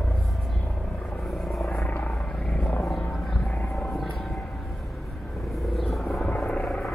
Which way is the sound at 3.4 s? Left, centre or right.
Left.